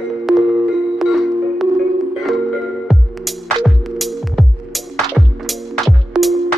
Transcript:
(no speech)